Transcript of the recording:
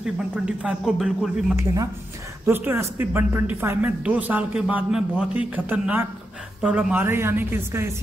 125 को बिल्कुल भी मत लेना। दोस्तों SP 125 में 2 साल के बाद में बहुत ही खतरनाक प्रॉब्लम आ रही है, यानी कि इसका AC।